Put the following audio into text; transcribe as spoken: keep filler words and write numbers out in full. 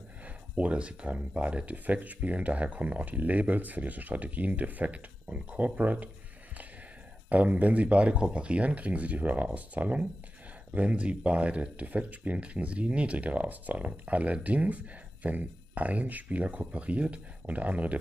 Oder Sie können beide defekt spielen, daher kommen auch die Labels für diese Strategien defekt und Cooperate. Ähm, wenn Sie beide kooperieren, kriegen Sie die höhere Auszahlung. Wenn Sie beide defekt spielen, kriegen Sie die niedrigere Auszahlung. Allerdings, wenn ein Spieler kooperiert und der andere